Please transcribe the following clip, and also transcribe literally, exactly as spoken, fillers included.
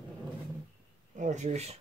Oh, jeez.